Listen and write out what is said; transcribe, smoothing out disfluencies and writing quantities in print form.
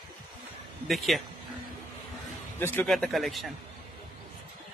देखिए, just look at the collection.